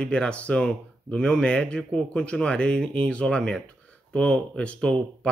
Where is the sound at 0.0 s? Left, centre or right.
Left.